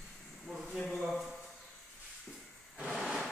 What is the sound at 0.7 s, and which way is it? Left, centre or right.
Speech, centre.